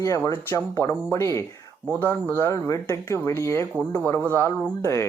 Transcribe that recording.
வெளிச்சம் படும்படி முதன் முதல் வீட்டுக்கு வெளியே கொண்டு வருவதால் உண்டு.